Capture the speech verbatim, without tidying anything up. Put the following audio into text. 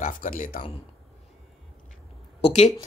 कर लेता हूं। ओके।